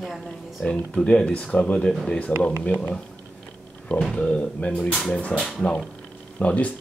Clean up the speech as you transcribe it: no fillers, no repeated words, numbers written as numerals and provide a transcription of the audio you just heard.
Yeah, 9 years old. And today I discovered that there is a lot of milk from the mammary glands. Now this